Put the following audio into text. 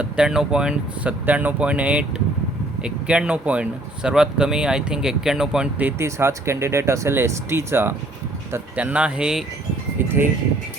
97 point, 97.8, 91 point, सर्वात कमी I think 91.33 हाच कॅन्डिडेट असेल STचा. तर त्यांना हे इथे.